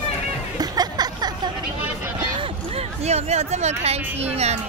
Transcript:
你有没有这么开心啊？你？